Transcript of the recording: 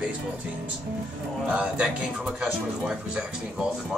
Baseball teams. That came from a customer's wife who's actually involved in